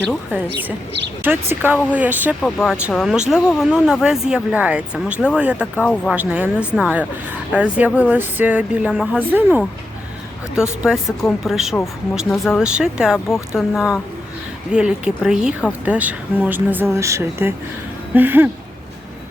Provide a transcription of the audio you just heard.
Рухається. Що цікавого я ще побачила? Можливо, воно нове з'являється. Можливо, я така уважна, я не знаю. З'явилось біля магазину. Хто з песиком прийшов, можна залишити, або хто на велике приїхав, теж можна залишити.